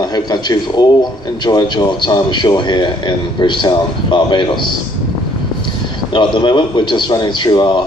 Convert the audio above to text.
I hope that you've all enjoyed your time ashore here in Bridgetown, Barbados. Now at the moment we're just running through our